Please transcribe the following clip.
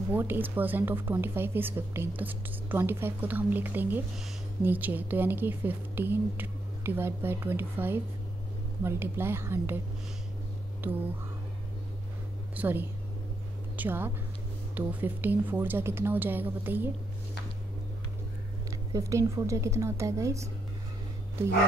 What is percent of 25 is 15। तो 25 को तो हम लिख देंगे नीचे, तो यानी कि 15 divide by 25 multiply 100, तो सॉरी 4, तो 15 4 जा कितना हो जाएगा बताइए, 15 4 जा कितना होता है गाइस, तो ये।